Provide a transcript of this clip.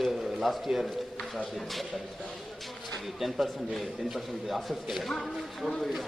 Last year start చేసింది sir. Service ఇది 10% 10% హాస్టల్స్కి వెళ్ళారు.